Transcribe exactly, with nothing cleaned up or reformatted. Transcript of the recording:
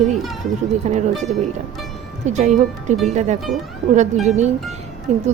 দিই, শুধু শুধু এখানে রয়েছে টেবিলটা। তো যাই হোক, টেবিলটা দেখো, ওরা দুজনেই কিন্তু।